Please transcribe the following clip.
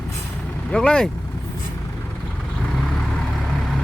ยกเลย